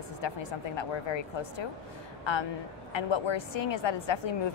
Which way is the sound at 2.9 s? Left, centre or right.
Left.